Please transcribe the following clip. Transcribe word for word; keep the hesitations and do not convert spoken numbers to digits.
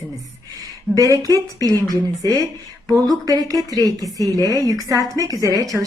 Bereket bilincinizi bolluk bereket reikisiyle yükseltmek üzere.